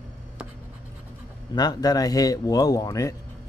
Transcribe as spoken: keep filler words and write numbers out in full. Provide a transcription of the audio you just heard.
Not that I hit whoa on it.